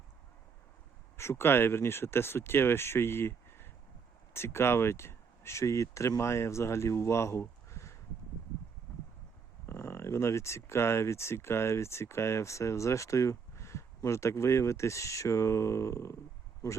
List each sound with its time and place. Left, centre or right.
1.1 s speech: left
9.6 s speech: left